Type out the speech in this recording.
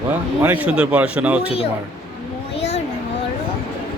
বাহ, অনেক সুন্দর পড়াশোনা হচ্ছে তোমার। ময়ূর হলো।